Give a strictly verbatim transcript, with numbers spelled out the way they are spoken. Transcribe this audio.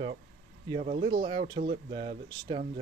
So you have a little outer lip there that stands